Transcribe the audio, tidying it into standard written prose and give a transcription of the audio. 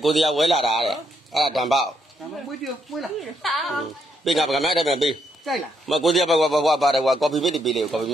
ကိုတရားဝဲလာတာတဲ့အဲ့ဒါတံပေါက် ဒါမှမွေးပြမွေးလား ပေးငါပကမဲတဲ့ပြန်ပေး ကြိုက်လား။ မကိုတရားဘကွာဘကွာပါတယ်ကွာကော်ဖီမစ်ပေးလေကော်ဖီ။